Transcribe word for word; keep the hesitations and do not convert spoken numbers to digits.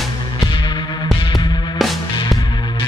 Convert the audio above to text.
(no speech)